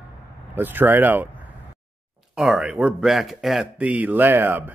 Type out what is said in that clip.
Let's try it out. All right, we're back at the lab.